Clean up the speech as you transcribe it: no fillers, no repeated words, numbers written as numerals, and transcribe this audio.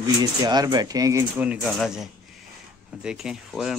अभी ये तैयार बैठे हैं कि इनको निकाला जाए। देखें फ़ौरन।